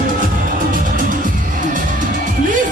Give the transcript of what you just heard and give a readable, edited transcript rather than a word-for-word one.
Please.